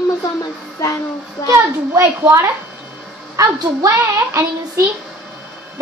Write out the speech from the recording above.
Get out the way, Quada. Out the way. And you can see.